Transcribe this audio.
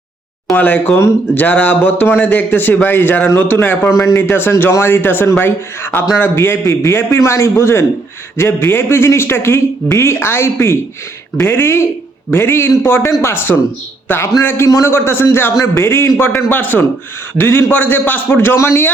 আলাইকুম। যারা বর্তমানে দেখতেছি ভাই, যারা নতুন অ্যাপয়েন্টমেন্ট নিতেছেন, জমা দিতেছেন ভাই, আপনারা ভিআইপির মানে বুঝেন যে ভিআইপি জিনিসটা কি? VIP, very very important person. তা আপনারা কি মনে করতেছেন যে আপনার very important person, 2 দিন পরে যে পাসপোর্ট জমা নিয়ে?